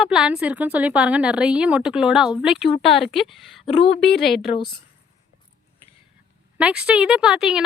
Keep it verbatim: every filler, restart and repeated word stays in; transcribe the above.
Plants இருக்குன்னு சொல்லி பாருங்கள். நிறைய மொட்டுக்களோட அவ்வளோ க்யூட்டாக இருக்குது Ruby red rose. Next இது பார்த்தீங்கன்னா.